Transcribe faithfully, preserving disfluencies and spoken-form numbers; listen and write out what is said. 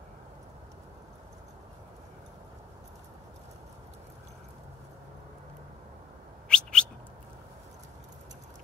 (no speech)